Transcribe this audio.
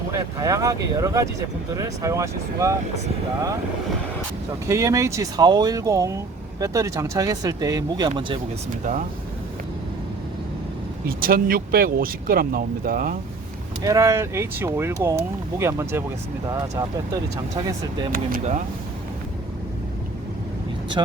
때문에 다양하게 여러 가지 제품들을 사용하실 수가 있습니다. 자, KMH 4510 배터리 장착했을 때의 무게 한번 재보겠습니다. 2650g 나옵니다. LRH510 무게 한번 재보겠습니다. 자, 배터리 장착했을 때 무게입니다.